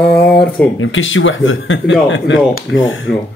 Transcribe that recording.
عارفهم. يمكن شي واحد. Non non non non.